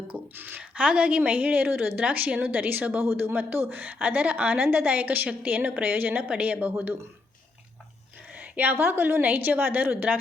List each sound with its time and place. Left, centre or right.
0.3 s speech: right
0.8 s a woman's voice: right
2.0 s a woman's voice: right
3.0 s speech: right
3.8 s a woman's voice: right
4.6 s speech: right
4.9 s a woman's voice: right
5.8 s a woman's voice: right
6.4 s a woman's voice: right
8.4 s a sound: right
8.7 s a woman's voice: right